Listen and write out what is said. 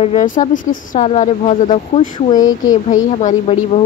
सब इसके ससुराल वाले बहुत ज़्यादा खुश हुए कि भाई हमारी बड़ी बहू।